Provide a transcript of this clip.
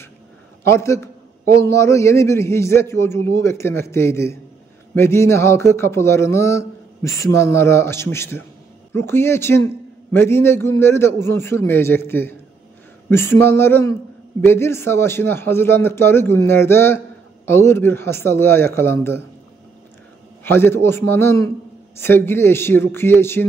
Artık onları yeni bir hicret yolculuğu beklemekteydi. Medine halkı kapılarını Müslümanlara açmıştı. Rukiye için Medine günleri de uzun sürmeyecekti. Müslümanların Bedir Savaşı'na hazırlandıkları günlerde ağır bir hastalığa yakalandı. Hazreti Osman'ın sevgili eşi Rukiye için